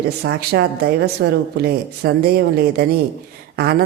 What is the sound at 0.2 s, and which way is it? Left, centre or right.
Speech, right.